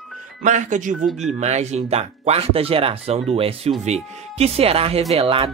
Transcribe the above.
Marca divulga imagem da quarta geração do SUV, que será revelada.